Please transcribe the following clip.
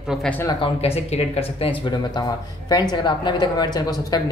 Professional account कैसे create कर सकते हैं इस वीडियो में बताऊंगा। फ्रेंड्स, अगर आपने अभी तक हमारे चैनल को सब्सक्राइब